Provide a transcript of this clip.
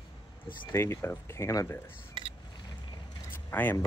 The state of cannabis. I am.